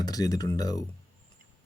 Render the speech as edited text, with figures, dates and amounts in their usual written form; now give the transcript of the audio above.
ചെയ്തിട്ടുണ്ടാവും.